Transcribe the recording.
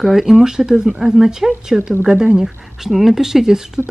И может, это означает что-то в гаданиях? Напишите, что